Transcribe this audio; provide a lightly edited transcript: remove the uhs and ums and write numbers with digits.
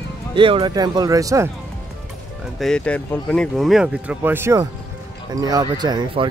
यो एउटा टेम्पल रहेछ, अन्त यो टेम्पल पनि घुम्यो, भित्र पस्यो। अनि अब चाहिँ हामी।